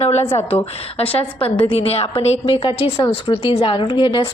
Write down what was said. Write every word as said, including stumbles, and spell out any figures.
बनवला जातो. अशाच पद्धतीने आपण एकमेकाची संस्कृती जाणून घेण्यास.